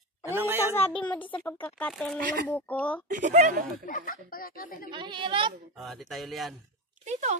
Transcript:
Ano masasabi mo di sa pagkakatay mo ng buko? Ang hirap. Oh, di tayo liyan. Dito.